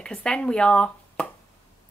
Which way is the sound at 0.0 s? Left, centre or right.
Centre.